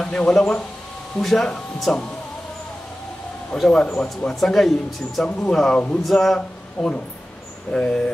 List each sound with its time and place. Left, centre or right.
0.0 s speech: centre
3.5 s speech: centre